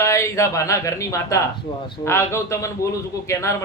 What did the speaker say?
ભાના ઘરની માતા. આ અગાઉ તમને બોલું છું કે કેનાર.